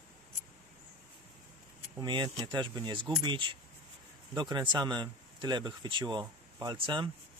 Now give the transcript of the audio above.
Umiejętnie też, by nie zgubić. Dokręcamy tyle, by chwyciło palcem.